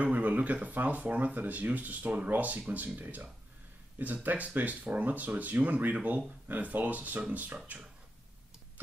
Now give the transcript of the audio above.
We will look at the file format that is used to store the raw sequencing data. It's a text-based format, so it's human readable and it follows a certain structure.